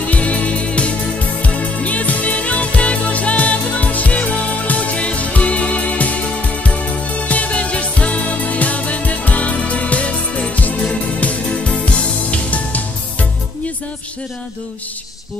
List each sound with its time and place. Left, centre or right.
0.1 s music: left
10.8 s organ: left
11.8 s music: left